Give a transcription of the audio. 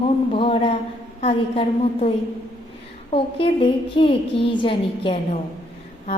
মন ভরা আগেকার মতোই। ওকে দেখে কি জানি কেন।